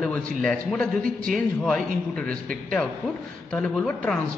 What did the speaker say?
বলছি latch mode. আর যদি change হয় ইনপুটের রেসপেক্টে আউটপুট, তাহলে বলবো ট্রান্স।